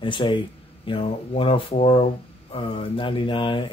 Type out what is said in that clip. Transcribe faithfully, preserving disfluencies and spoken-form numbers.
and say, you know, one oh four, uh, ninety-nine.